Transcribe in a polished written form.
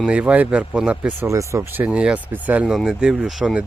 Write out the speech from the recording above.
І Viber понаписували сообщення, я спеціально не дивлю, що не.